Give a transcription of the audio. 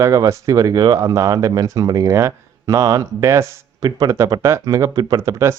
வசித்து வருகிறோ அந்த ஆண்டை மென்ஷன் பண்ணிக்கிறேன். நான் டேஸ் பிற்படுத்தப்பட்ட, மிக பிற்படுத்தப்பட்ட,